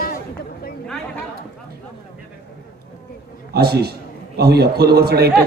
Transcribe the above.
आशिष पाहूया खोलवर चढाई.